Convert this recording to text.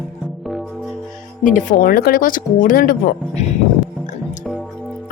നിന്റെ ഫോണിൽ കളി കുറച്ച് കൂടുതലുണ്ട് ഇപ്പോൾ.